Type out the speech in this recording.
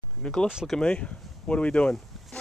Nicholas, look at me. What are we doing?